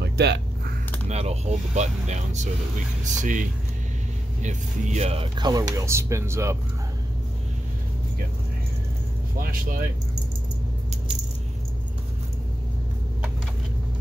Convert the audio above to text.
Like that. And that'll hold the button down so that we can see if the color wheel spins up. Get my flashlight.